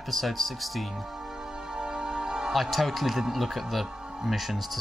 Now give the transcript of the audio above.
Episode 16. I totally didn't look at the missions to